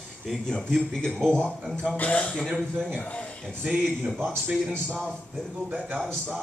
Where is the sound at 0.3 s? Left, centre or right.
Centre.